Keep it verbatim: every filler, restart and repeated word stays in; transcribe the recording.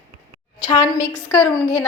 छान मिक्स करून घेणार.